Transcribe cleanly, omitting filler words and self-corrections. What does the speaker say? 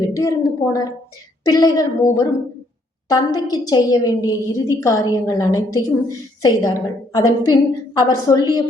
இறந்து போனார். பிள்ளைகள் மூவரும் தந்தைக்கு செய்ய வேண்டிய இறுதி காரியங்கள் அனைத்தையும் செய்தார்கள். அதன் பின் அவர் சொல்லிய.